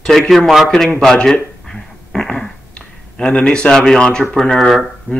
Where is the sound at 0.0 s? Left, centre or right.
Centre.